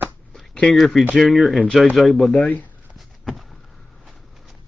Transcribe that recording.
Ken Griffey Jr., and J.J. Bleday.